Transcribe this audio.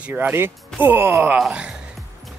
You ready? Ugh.